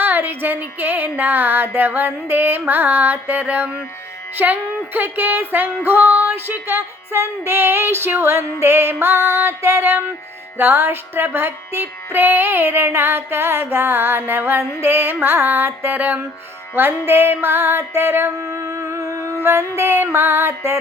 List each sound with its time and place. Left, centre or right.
0.0 s a sound: right
4.4 s music: right
19.4 s music: right